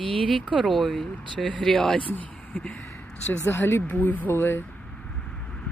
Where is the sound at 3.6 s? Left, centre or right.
Left.